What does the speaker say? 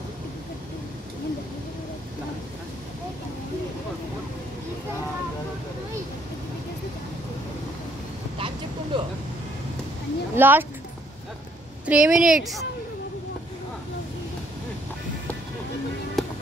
Last 3 minutes.